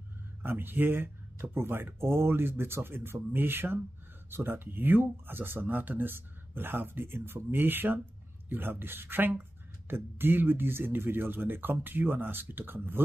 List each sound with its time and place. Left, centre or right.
0.4 s speech: right